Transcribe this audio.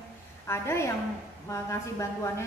Ada yang ngasih bantuannya.